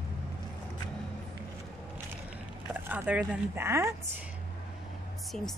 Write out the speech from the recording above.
But other than that, it seems